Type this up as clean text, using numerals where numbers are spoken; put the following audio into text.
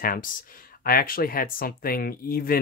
Attempts. I actually had something even